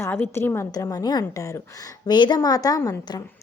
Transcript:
సావిత్రి మంత్రం అని అంటారు. వేదమాత మంత్రం.